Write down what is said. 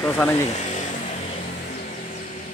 Suasananya, guys.